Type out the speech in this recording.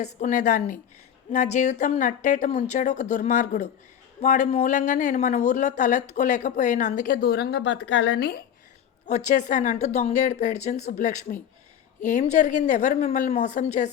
చేసుకునేదాన్ని. నా జీవితం నట్టేట ముంచాడు ఒక దుర్మార్గుడు. వాడి మూలంగా నేను మన ఊర్లో తలెత్తుకోలేకపోయాను. అందుకే దూరంగా బతకాలని వచ్చేసానంటూ దొంగ ఏడుపు ఏడ్చింది సుబ్బలక్ష్మి. ఏం జరిగింది? ఎవరు మిమ్మల్ని మోసం చేశారు?